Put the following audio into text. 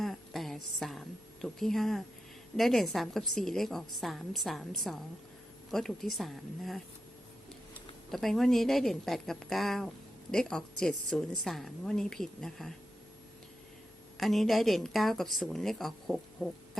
5 8 3 ถูกที่ 5 ได้เด่น 3 กับ 4 เลขออก 3 3 2 ก็ถูกที่ 3 นะคะ ต่อไปงวดนี้ได้เด่น 8 กับ 9 เลขออก 7 0 3งวดนี้ผิดนะคะ อันนี้ได้เด่น 9 กับ 0 เลขออก 6 6